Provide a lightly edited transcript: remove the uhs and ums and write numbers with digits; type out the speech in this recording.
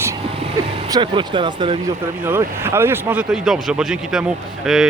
Przeproś teraz telewizję w telewizji narodowej, ale wiesz, może to i dobrze, bo dzięki temu.